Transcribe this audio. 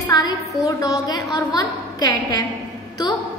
सारे 4 डॉग हैं और 1 कैट है। तो।